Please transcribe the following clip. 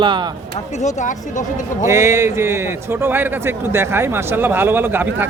আজকে যেহেতু আসছি দর্শকদেরকে ভালো। এই যে ছোট ভাইয়ের কাছে একটু দেখাই, মাশাআল্লাহ ভালো ভালো গাভী থাকে।